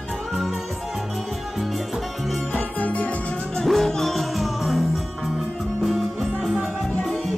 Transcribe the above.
Esa zapateadita.